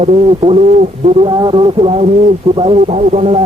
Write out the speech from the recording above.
Police, BDR, রক্ষী বাহিনী, সিপাহী ভাই বোনেরা।